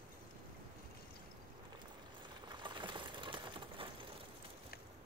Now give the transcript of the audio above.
(no speech)